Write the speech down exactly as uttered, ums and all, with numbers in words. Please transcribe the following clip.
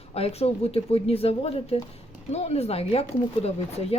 А якщо ви будете по одній заводити, ну не знаю, як кому подобається. Я